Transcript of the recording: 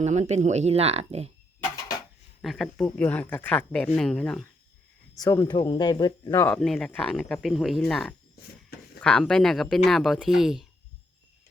นะมันเป็นห้วยหินลาดเด้ นะคันปลูกอยู่หักกะคักแบบหนึ่งพี่น้อง ส้มทงได้เบิดรอบนี่แหละข้างนั่นก็เป็นห้วยหินลาด ขามไปน่ะก็เป็นหน้าเบาที่